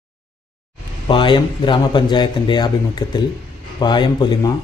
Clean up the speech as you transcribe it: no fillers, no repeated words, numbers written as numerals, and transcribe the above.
പായം ഗ്രാമപഞ്ചായത്തിന്റെ ആഭിമുഖ്യത്തിൽ പായം പൊലിമ.